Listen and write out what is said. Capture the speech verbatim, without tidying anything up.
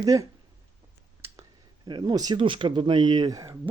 Йде. Ну, сідушка до неї.